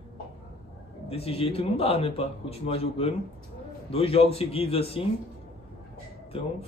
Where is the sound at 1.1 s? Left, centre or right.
Left.